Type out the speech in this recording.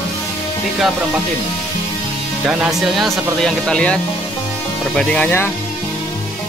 3/4 in. Dan hasilnya seperti yang kita lihat, perbandingannya.